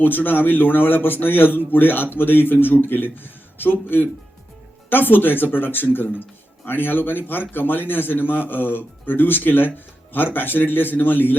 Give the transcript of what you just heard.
पोचणं, आम्ही लोणावळ्यापासूनही अजून पुढे आतमध्ये ही फिल्म शूट केले. सो टफ होतं याचं प्रोडक्शन करणं आणि ह्या लोकांनी फार कमालीने हा सिनेमा प्रोड्यूस केलाय, फार पॅशनेटली हा सिनेमा लिहिला.